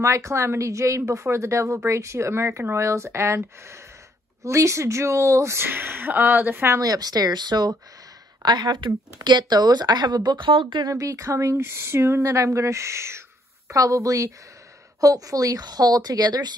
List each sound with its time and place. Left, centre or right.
0.0 s a woman's voice: right
5.7 s speech: right
6.8 s speech: right
11.0 s a woman's voice: right